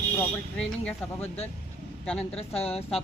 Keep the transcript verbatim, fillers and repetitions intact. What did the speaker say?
Proper training घ्या सापाबद्दल. त्यानंतर सा साप.